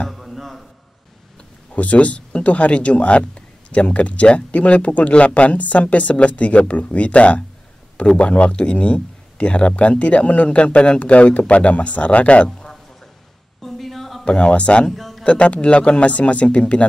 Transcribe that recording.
Khusus untuk hari Jumat, jam kerja dimulai pukul 8 sampai 11.30 WITA. Perubahan waktu ini diharapkan tidak menurunkan pelayanan pegawai kepada masyarakat. Pengawasan tetap dilakukan masing-masing pimpinan.